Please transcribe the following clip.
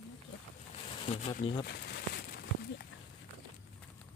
นี่ครับนี่ครับ